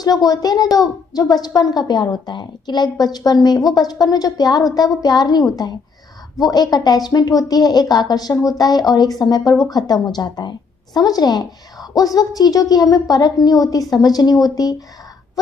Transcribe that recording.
लोग होते हैं ना जो बचपन का प्यार होता है कि लाइक बचपन में, वो बचपन में जो प्यार होता है वो प्यार नहीं होता है, वो एक अटैचमेंट होती है, एक आकर्षण होता है और एक समय पर वो ख़त्म हो जाता है। समझ रहे हैं? उस वक्त चीज़ों की हमें परख नहीं होती, समझ नहीं होती।